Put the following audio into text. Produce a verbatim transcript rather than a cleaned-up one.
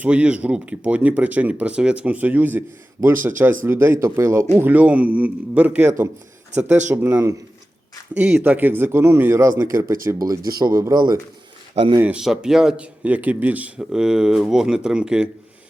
Свої ж грубки. По одній причині: при Совєтському Союзі більша часть людей топила углем, брикетом. Це те, що, блин, і так як з економії різні кирпичі були. Дешеві брали, а не Ш п'ять, які більш е, вогнетримкі.